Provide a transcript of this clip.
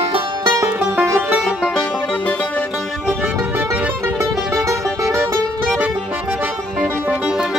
(no speech)